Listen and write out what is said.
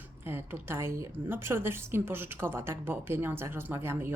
Tutaj, no przede wszystkim pożyczkowa, tak, bo o pieniądzach rozmawiamy i